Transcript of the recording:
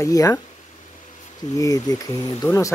ये हाँ, ये देखें दोनों।